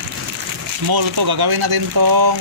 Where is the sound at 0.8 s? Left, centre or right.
Right.